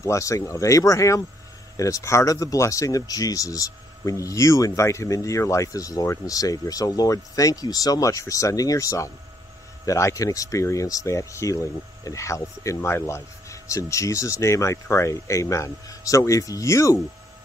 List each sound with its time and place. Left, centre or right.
0.0 s speech: left